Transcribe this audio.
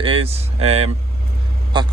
It is. Pack